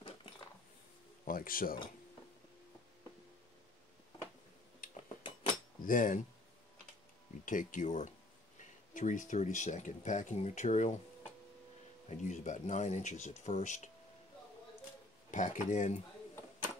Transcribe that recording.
Like so. Then you take your 3/32 packing material. I'd use about 9 inches at first. Pack it in.